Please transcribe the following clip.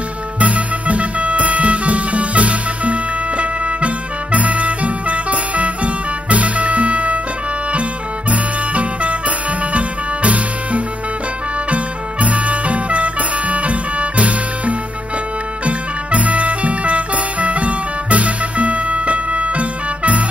(no speech)